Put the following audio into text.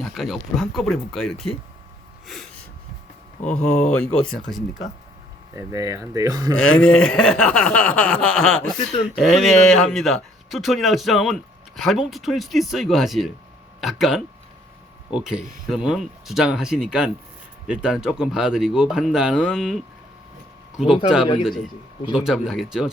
약간 옆으로 한꺼번에 볼까 이렇게? 어허, 이거 어떻게 생각하십니까? 애매한데요. 애매. 어쨌든 애매합니다. 투톤이라고 주장하면 잘 보면 투톤일 수도 있어 이거 사실. 약간 오케이. 그러면 주장을 하시니까 일단 조금 받아들이고 판단은 구독자분들이 하겠죠, 이제. 구독자분들이 하겠죠.